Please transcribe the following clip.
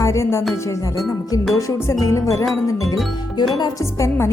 കാര്യം എന്താണെന്ന് വെച്ച് കഴിഞ്ഞാൽ, നമുക്ക് ഇൻഡോർ ഷൂട്ട്സ് എന്തെങ്കിലും വരികയാണെന്നുണ്ടെങ്കിൽ you don't have to spend money.